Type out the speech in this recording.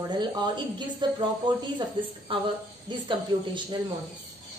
Or it gives the properties of these computational models.